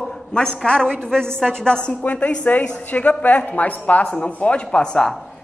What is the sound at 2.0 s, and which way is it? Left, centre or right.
A man's voice, left.